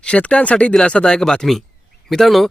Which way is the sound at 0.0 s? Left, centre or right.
Left.